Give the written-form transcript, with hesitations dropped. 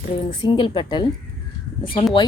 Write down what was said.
Single petal. சொன்ன.